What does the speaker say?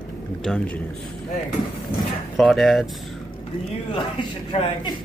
Dungeness. Hey. Crawdads. You should try.